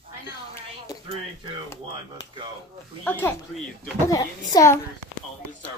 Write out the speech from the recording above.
I know, right? 3, 2, 1, let's go. Please, Okay. please don't Okay, so. On the server.